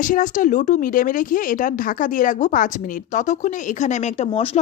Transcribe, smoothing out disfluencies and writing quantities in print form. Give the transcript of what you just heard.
গ্যাসের আঁচটা low to মিডিয়ামে রেখে এটা ঢাকা দিয়ে রাখবো 5 মিনিট। ততক্ষণে এখানে আমি একটা মশলা